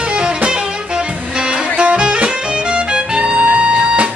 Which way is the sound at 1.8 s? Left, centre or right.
Right.